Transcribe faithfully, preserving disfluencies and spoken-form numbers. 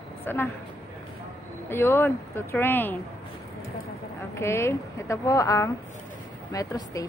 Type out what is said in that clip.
Saan na? Ayun, to train. Okay, ito po ang metro station.